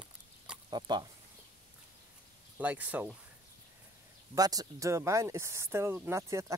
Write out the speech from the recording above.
Papa. Like so. But the mine is still not yet.